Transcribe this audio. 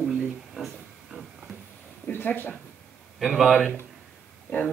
Olika, alltså, ja. Utveckla. En varg. En.